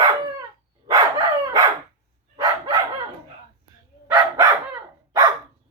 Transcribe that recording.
(no speech)